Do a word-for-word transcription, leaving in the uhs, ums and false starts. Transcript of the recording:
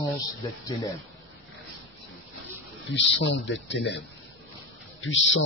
Des ténèbres. Puissance des ténèbres. Puissance.